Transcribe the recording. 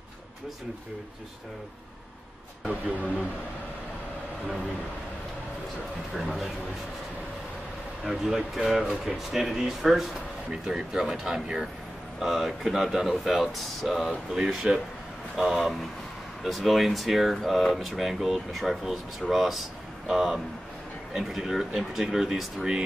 Listening to it, just I hope you'll remember. I know we will. Yes, sir. Thank you very much. Congratulations to you. Now, would you like, okay, stand at ease first? Throughout my time here. Could not have done it without the leadership, the civilians here, Mr. Mangold, Ms. Rifles, Mr. Ross, in particular these three.